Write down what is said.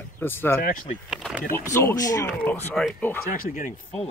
This, It's actually getting, oh, shoot. Oh, sorry. Oh. It's actually getting fuller.